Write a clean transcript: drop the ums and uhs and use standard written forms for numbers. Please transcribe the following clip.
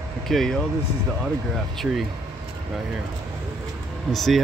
Okay, y'all, this is the autograph tree right here. You see